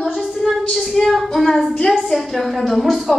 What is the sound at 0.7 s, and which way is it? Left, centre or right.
A woman's voice, centre.